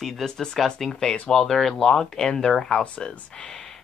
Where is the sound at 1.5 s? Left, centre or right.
Centre.